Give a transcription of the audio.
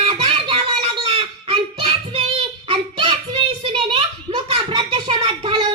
आधार घ्यावा लागला आणि त्याच वेळी सुनेने मुक्काम वृद्धाश्रमात घालवला.